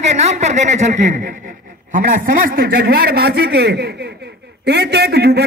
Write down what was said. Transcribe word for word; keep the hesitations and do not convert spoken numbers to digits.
के नाम पर देने छलखिन। हमरा समस्त जजुआर वासी के एक एक युवक।